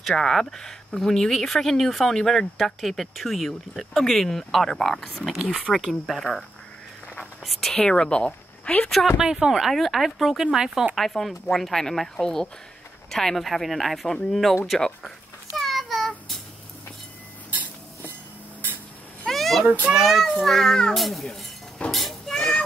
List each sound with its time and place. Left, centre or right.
0.1 s speech: centre
7.4 s a woman's voice: centre
9.2 s speech: centre
9.7 s speech: centre
11.0 s a woman's voice: centre
15.5 s a sound: centre
19.2 s a sound: centre
19.6 s a child's voice: right
19.9 s speech: centre
21.9 s child singing: centre